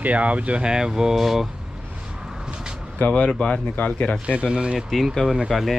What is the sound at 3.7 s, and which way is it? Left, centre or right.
Speech, left.